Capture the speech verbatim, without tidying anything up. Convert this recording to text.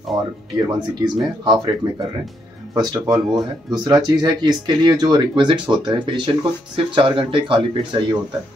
और tier one cities में half rate में कर रहे हैं। First of all वो है। दूसरा चीज़ है कि इसके लिए जो रिक्विजिट्स होते हैं, पेशेंट को सिर्फ चार घंटे खाली पेट चाहिए होता है।